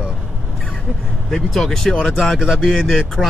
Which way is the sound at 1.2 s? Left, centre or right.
Centre.